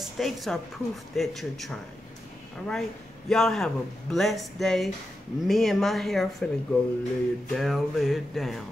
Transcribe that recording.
Mistakes are proof that you're trying. All right? Y'all have a blessed day. Me and my hair finna go lay it down, lay it down.